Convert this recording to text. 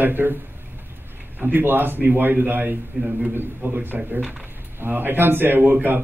Sector. And people ask me, why did I, move into the public sector? I can't say I woke up.